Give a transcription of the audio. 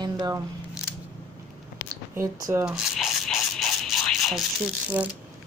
And it shoots them.